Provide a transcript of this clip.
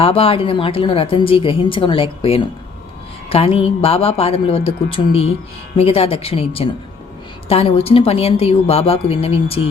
బాబా ఆడిన మాటలను రతన్జీ గ్రహించకొనలేకపోయాను. కానీ బాబా పాదముల వద్ద కూర్చుండి మిగతా దక్షిణ ఇచ్చెను. తాను వచ్చిన పని అంతయు బాబాకు విన్నవించి.